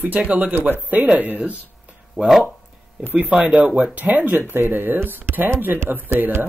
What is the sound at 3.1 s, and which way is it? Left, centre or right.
Speech, right.